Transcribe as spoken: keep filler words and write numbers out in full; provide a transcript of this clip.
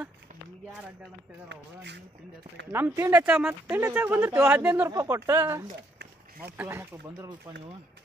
ಈಗ ಯಾರು ಅಡ್ಡಾಡ ಅಂತ ಹೇಳ್ಯಾರ ಅವ್ರು? ನೀವು ತಿಂಡಿ ಹೆಚ್ಚಾಗಿ. ನಮ್ಮ ತಿಂಡಿ ಹೆಚ್ಚಾಗ ಮತ್ತೆ ತಿಂಡಿ ಹೆಚ್ಚಾಗಿ ಬಂದಿರ್ತೀವಿ ಹದಿನೈದು ನೂರು ರೂಪಾಯಿ ಕೊಟ್ಟು. ಮಕ್ಕಳು ಮಕ್ಕಳು ಬಂದಿರಲ್ಪ ನೀವು.